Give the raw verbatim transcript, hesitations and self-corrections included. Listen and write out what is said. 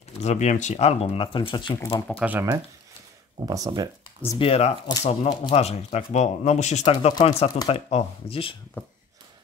Zrobiłem Ci album, na którymś odcinku Wam pokażemy. Kuba sobie zbiera osobno. Uważaj, tak, bo no musisz tak do końca tutaj. O, widzisz? Bo